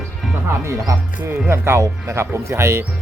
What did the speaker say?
สภาพนี่นะครับคือเฮือนเก่านะครับ ผมสิให้